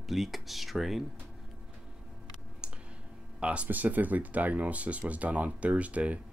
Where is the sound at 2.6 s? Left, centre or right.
Centre.